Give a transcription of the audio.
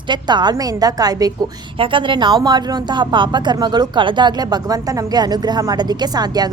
ತಾಳ್ಮೆಯಿಂದ ಕಾಯಬೇಕು. ಯಾಕಂದರೆ ನಾವು ಮಾಡಿರುವಂತಹ ಪಾಪಕರ್ಮಗಳು ಕಳೆದಾಗಲೇ ಭಗವಂತ ನಮಗೆ ಅನುಗ್ರಹ ಮಾಡೋದಕ್ಕೆ ಸಾಧ್ಯ ಆಗುತ್ತೆ.